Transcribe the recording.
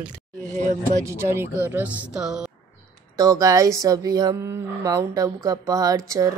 ये है अंबाजी जाने का रास्ता। तो गाइस अभी हम माउंट आबू का पहाड़ चढ़।